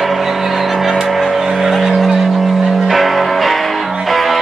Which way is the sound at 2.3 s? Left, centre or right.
Centre.